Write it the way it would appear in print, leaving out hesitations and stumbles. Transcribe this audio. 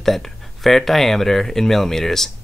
That Feret diameter in millimeters.